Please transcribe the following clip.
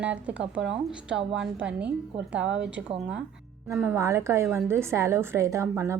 நேரத்துக்கு அப்புறம் stove on பண்ணி ஒரு தவா வச்சுக்கோங்க. நம்ம வாழைக்காயை வந்து ஷாலோ ஃப்ரை தான் பண்ண.